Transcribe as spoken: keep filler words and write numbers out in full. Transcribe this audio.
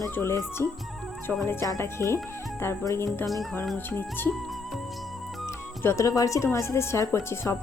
চলে এসেছি। সকালে চাটা খেয়ে তারপরে কিন্তু আমি ঘর মুছে নিচ্ছি। যতটা পারছি তোমার সাথে শেয়ার করছি, সব।